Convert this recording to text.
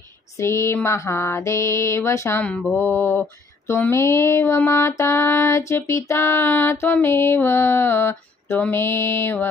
Shri Mahadev Shambho. त्वमेव माता च पिता त्वमेव, त्वमेव.